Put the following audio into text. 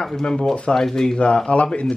Can't remember what size these are. I'll have it in the